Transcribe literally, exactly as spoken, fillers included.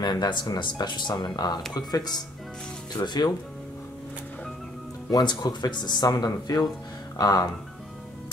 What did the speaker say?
And then that's going to special summon uh, Quick Fix to the field. Once Quick Fix is summoned on the field, um,